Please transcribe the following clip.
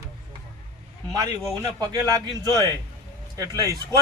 મારી વહુને પગે લાગીને જોયે એટલે હિસકો.